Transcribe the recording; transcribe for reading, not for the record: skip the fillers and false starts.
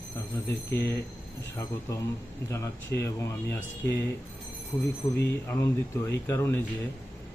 আপনাদেরকে স্বাগতম জানাচ্ছি এবং আমি আজকে খুবই খুবই আনন্দিত এই কারণে যে